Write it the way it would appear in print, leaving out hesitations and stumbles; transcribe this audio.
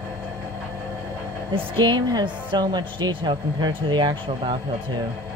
This game has so much detail compared to the actual Battlefield 2.